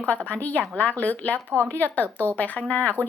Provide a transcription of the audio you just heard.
ความสัมพันธ์ที่หยั่งรากลึก และพร้อมที่จะเติบโตไปข้างหน้าคุณ